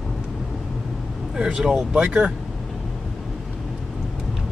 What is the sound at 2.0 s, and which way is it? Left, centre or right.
Speech, right.